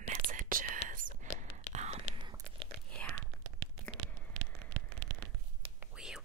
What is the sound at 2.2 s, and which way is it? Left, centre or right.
Tearing, centre.